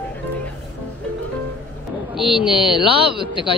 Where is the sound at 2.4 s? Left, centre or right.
Centre.